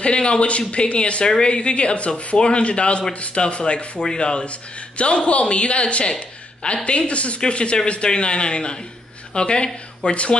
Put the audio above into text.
Depending on what you pick in your survey, you could get up to $400 worth of stuff for like $40. Don't quote me, you gotta check. I think the subscription service is $39.99, okay? Or